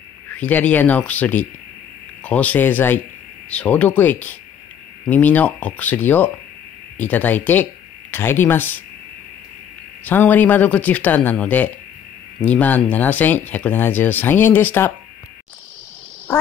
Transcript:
フィラリアのお薬、抗生剤、消毒液、耳のお薬をいただいて帰ります。3割窓口負担なので27,173円でした。